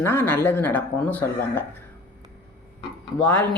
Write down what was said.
நல்லது நடக்கும்னு சொல்லுவாங்க.